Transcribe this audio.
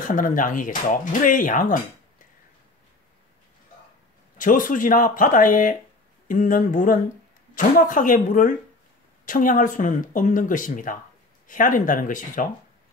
하는 양이겠죠. 물의 양은 저수지나 바다에 있는 물은 정확하게 물을 측량할 수는 없는 것입니다. 헤아린다는 것이죠.